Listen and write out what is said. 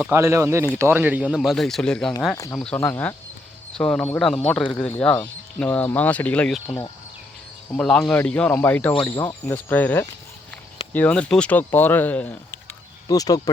காலையில் வந்து இன்றைக்கி தோரஞ்செடிக்கு வந்து மருந்து அடிக்க சொல்லியிருக்காங்க, நமக்கு சொன்னாங்க. ஸோ நம்மக்கிட்ட அந்த மோட்ரு இருக்குது இல்லையா, இந்த மாங்காய் செடிக்கெல்லாம் யூஸ் பண்ணுவோம். ரொம்ப லாங்காக அடிக்கும், ரொம்ப ஹைட்டாகவும் அடிக்கும் இந்த ஸ்ப்ரேயரு. இது வந்து 2 stroke power, 2 stroke.